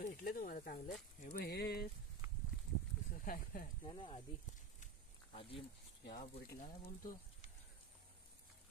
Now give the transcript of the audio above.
भेटले तुम्हाला चांगले? हे बघ, हे दुसरं काय नाही. नाही नाही, आधी. आधी या भेटला नाही बोलतो.